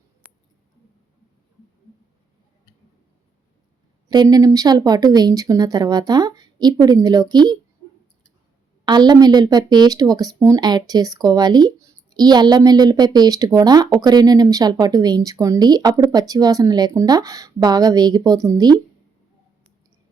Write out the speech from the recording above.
2 నిమిషాల పాటు వేయించుకున్న తర్వాత ఇప్పుడు ఇందులోకి అల్లం వెల్లుల్లిపాయ పేస్ట్ ఒక స్పూన్ యాడ్ చేసుకోవాలి. ఈ అల్లం వెల్లుల్లిపాయ పేస్ట్ కూడా ఒక 2 నిమిషాల పాటు వేయించుకోండి. అప్పుడు పచ్చివాసన లేకుండా బాగా వేగిపోతుంది.